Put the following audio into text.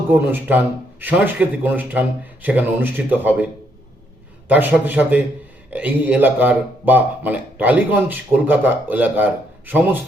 অনুষ্ঠান, সাংস্কৃতিক অনুষ্ঠান সেখানে অনুষ্ঠিত হবে। তার সাথে সাথে এই এলাকার বা মানে টালিগঞ্জ কলকাতা এলাকার সমস্ত।